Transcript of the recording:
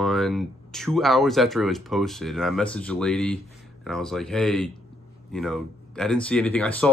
On 2 hours after it was posted, and I messaged a lady and I was like, hey, you know, I didn't see anything. I saw